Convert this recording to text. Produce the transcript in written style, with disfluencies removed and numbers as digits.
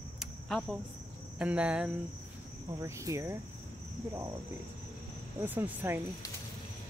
Apples. And then over here, look at all of these. This one's tiny.